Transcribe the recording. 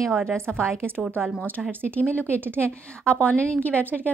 और सफ़ायर के स्टोर तो ऑलमोस्ट हर सिटी में लोकेटेड हैं। आप ऑनलाइन इनकी वेबसाइट का।